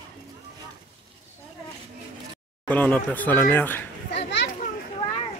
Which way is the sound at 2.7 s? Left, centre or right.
Centre.